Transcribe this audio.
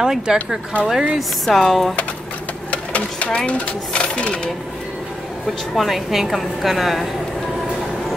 I like darker colors, so I'm trying to see which one I think I'm gonna